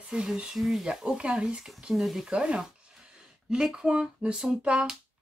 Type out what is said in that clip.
Dessus, il n'y a aucun risque qu'il ne décolle. Les coins ne sont pas